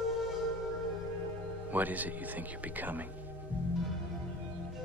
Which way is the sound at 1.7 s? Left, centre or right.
Right.